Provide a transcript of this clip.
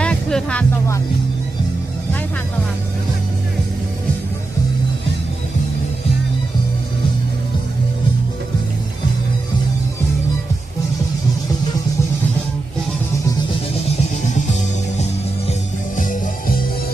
คือทานตะวัน ไร่ทานตะวัน